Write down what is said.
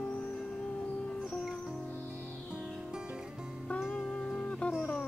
(no speech)